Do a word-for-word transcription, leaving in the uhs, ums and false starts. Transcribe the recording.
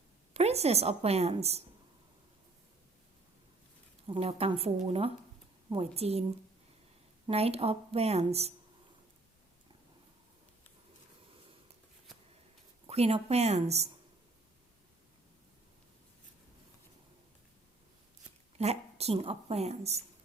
Princess of Wands ออกแนวกังฟูเนาะหมวยจีน Knight of Wands Queen of Wands และ King of Wands.